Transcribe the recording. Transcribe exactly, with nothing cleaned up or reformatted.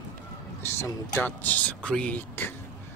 There's some Dutch, Greek.